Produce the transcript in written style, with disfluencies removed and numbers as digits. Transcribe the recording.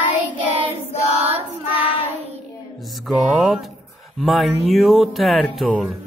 Tiger's got my Got my new turtle.